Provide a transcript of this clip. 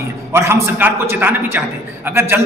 है। और हम सरकार को चेताना भी चाहते हैं, अगर जल्द।